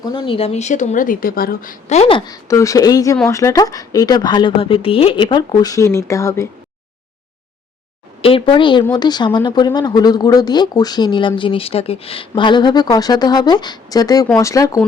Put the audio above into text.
কোনো নিরামিষে তোমরা দিতে পারো, তাই না? তো এই যে মশলাটা, এইটা ভালোভাবে দিয়ে এবার কষিয়ে নিতে হবে। এরপরে এর মধ্যে সামান্য পরিমাণ হলুদ গুঁড়ো দিয়ে কষিয়ে নিলাম জিনিসটাকে। ভালোভাবে কষাতে হবে যাতে মশলার কোনো